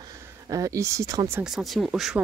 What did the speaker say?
Ici 35 centimes au choix.